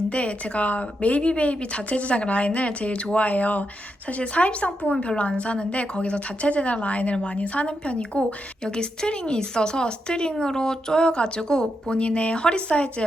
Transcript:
근데 제가 메이비베이비 자체 제작 라인을 제일 좋아해요. 사실 사입 상품은 별로 안 사는데 거기서 자체 제작 라인을 많이 사는 편이고, 여기 스트링이 있어서 스트링으로 조여가지고 본인의 허리 사이즈에